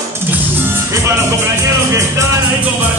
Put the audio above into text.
Y para los compañeros que están ahí compartiendo.